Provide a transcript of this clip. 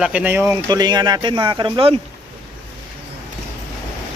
Laki na yung tulingan natin, mga karumlon.